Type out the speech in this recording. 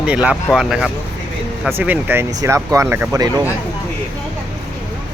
นี่รับก่อนนะครับ ถ้าเซเว่นไกลนี่สิรับก่อนแล้วก็บ่ได้ลง